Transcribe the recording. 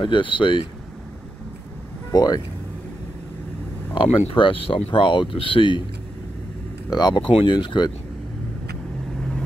I just say, boy, I'm impressed, I'm proud to see that Abaconians could